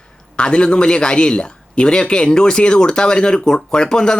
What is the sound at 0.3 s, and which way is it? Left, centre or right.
A man's voice, centre.